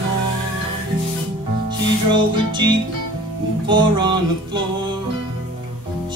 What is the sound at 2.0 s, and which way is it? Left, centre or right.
Music, centre.